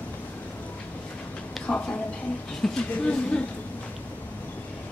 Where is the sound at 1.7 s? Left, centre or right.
Left.